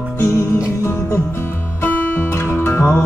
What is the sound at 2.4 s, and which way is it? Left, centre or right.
Music, left.